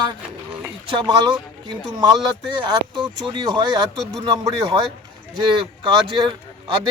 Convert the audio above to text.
ইচ্ছা ভালো, কিন্তু মালদাতে এত চুরি হয়, এত দু নম্বরই হয় যে কাজের।